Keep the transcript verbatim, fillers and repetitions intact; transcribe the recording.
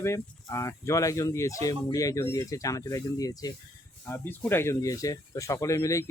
আর জল একজন দিয়েছে, মুড়ি একজন দিয়েছে, চানাচুর একজন দিয়েছে, বিস্কুট একজন দিয়েছে। তো সকলে মিলেই।